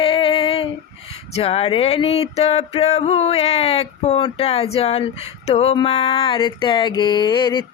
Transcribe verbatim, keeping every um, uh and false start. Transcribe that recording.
ঝরেনি তো প্রভু এক ফোঁটা জল তোমার ত্যাগের।